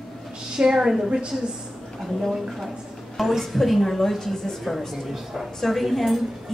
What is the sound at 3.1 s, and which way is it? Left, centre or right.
A woman's voice, centre.